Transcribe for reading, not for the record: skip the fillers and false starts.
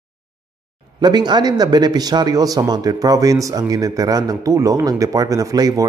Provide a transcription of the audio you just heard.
16 na benepisyaryo sa Mountain Province ang hinatiran ng tulong ng Department of Labor.